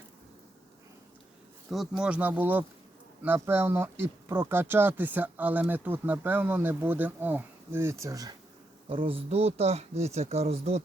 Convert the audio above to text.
Тут можна було б, напевно, і прокачатися, але ми тут, напевно, не будемо. О, дивіться вже. Роздута. Дивіться, яка роздута.